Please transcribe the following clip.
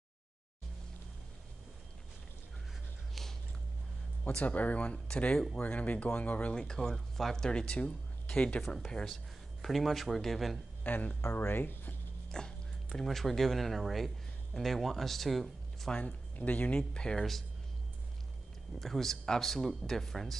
What's up everyone? Today we're going to be going over LeetCode 532, k different pairs. Pretty much we're given an array. And they want us to find the unique pairs whose absolute difference.